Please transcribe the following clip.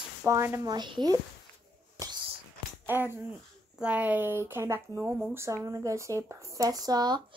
Spine and my hips, and they came back normal, so I'm going to go see a professor.